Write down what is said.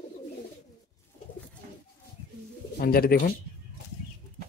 পাঞ্জাটি দেখুন।